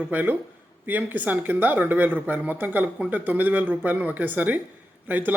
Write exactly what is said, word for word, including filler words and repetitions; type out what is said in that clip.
రూపాయలు, పీఎం కిసాన్ కింద రెండు వేల రూపాయలు, మొత్తం కలుపుకుంటే తొమ్మిది వేల రూపాయలను ఒకేసారి రైతుల.